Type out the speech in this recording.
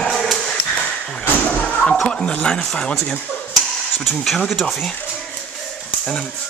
Oh my God. I'm caught in the line of fire once again. It's between Colonel Gaddafi and